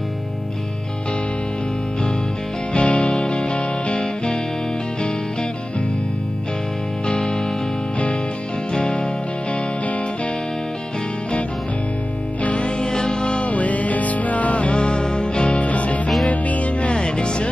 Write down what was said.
I am always wrong, 'cause the fear of being right is so.